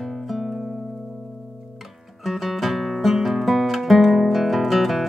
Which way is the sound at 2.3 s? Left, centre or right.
Centre.